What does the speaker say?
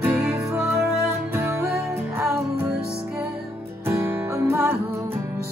Before I knew it, I was scared of my own.